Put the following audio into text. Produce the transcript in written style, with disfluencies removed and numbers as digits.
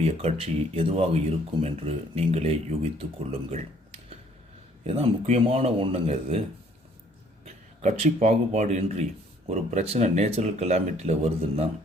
கட்சி எதுவாக இருக்கும் என்று நீங்களே யூகித்து கொள்ளுங்கள். இதுதான் முக்கியமான ஒன்றுங்க. இது கட்சி பாகுபாடு இன்றி ஒரு பிரச்சனை நேச்சுரல் கலாமிட்டியில் வருதுன்னா.